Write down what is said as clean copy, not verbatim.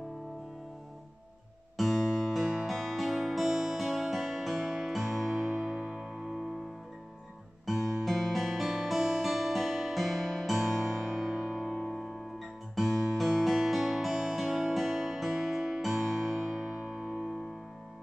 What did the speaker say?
(no speech)